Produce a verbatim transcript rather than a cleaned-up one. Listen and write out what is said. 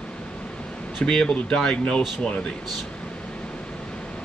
to be able to diagnose one of these.